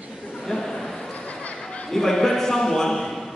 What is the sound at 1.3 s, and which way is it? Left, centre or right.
Chatter, left.